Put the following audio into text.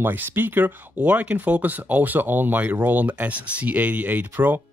My speaker, or I can focus also on my Roland SC88 Pro.